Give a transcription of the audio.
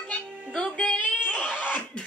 Googly.